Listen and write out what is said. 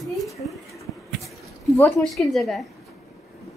बहुत मुश्किल जगह है।